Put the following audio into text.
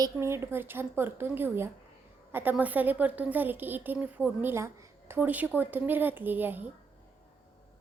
1 मिनिटभर छान परतून घेऊया. आता मसाले परतून झाले की इथे मी फोडणीला थोडीशी कोथिंबीर घातलेली आहे.